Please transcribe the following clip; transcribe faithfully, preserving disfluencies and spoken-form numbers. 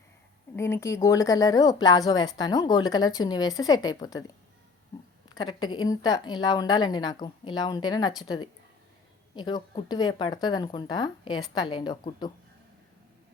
దీనికి gold colour palazzo వేస్తాను, gold colour చున్నీ వేస్తే సెట్ అయిపోతుంది కరెక్ట్గా. ఇంత ఇలా ఉండాలండి నాకు, ఇలా ఉంటేనే నచ్చుతుంది. ఇక్కడ ఒక కుట్టు వే పడుతుంది అనుకుంటా, వేస్తాలేండి ఒక కుట్టు.